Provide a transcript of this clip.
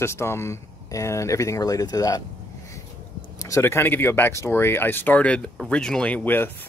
System and everything related to that. So to kind of give you a backstory, I started originally with